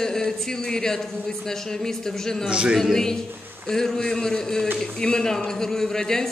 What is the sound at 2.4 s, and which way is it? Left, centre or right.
Speech, centre.